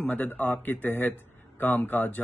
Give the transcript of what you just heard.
मदद आपके तहत कामकाज।